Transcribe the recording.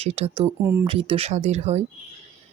সেটা তো অমৃত স্বাদের হয়।